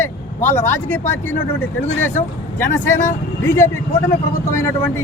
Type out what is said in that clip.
వాళ్ళ రాజకీయ పార్టీ అయినటువంటి తెలుగుదేశం, జనసేన, బీజేపీ కూటమి ప్రభుత్వం అయినటువంటి.